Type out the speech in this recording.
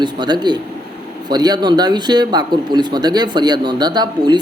Police મથકે ફરિયાદ નોંધાવી છે. બાકોર પોલીસ મથકે ફરિયાદ નોંધાતા પોલીસ.